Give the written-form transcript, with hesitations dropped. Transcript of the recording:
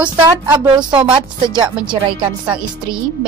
Ustadz Abdul Somad sejak menceraikan sang istri,